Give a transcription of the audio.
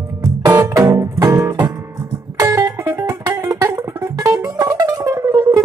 (no speech)